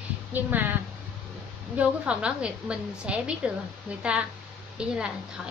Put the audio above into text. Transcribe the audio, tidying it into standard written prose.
Nhưng mà vô cái phòng đó mình sẽ biết được người ta kiểu như là thoải.